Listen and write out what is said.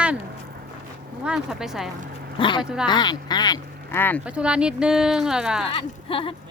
นเมื่อวานข่อยไปใส่ไปธุระ อ่านอ่านอ่าน ไปธุระนิดนึงแล้วก็